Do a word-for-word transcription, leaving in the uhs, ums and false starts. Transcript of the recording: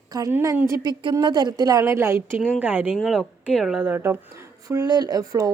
കണ്ണഞ്ചിപ്പിക്കുന്ന തരത്തിലാണ് ലൈറ്റിങ്ങും കാര്യങ്ങളൊക്കെ ഉള്ളത് കേട്ടോ. Full flow.